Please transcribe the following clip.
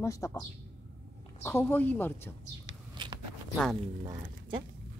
ましたか。かわいいまるちゃん。まんまるちゃん。